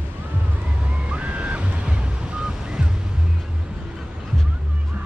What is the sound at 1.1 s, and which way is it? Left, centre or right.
Waves, right.